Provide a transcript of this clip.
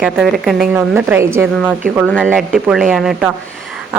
ക്കാത്തവരൊക്കെ ഉണ്ടെങ്കിൽ ഒന്ന് ട്രൈ ചെയ്ത് നോക്കിക്കോളൂ, നല്ല അടിപൊളിയാണ് കേട്ടോ.